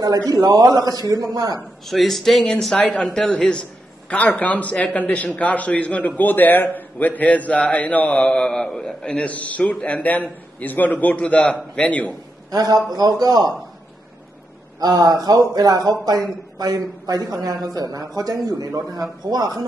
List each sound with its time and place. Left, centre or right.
0.0 s speech: right
1.9 s speech: centre
2.8 s a man's voice: centre
12.4 s speech: right
14.8 s speech: right